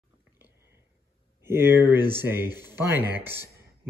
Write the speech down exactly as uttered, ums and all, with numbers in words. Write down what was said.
Here is a Finex.